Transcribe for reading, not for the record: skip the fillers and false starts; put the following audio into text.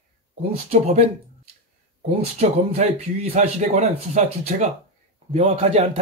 공수처 법엔 공수처 검사의 비위 사실에 관한 수사 주체가 명확하지 않다.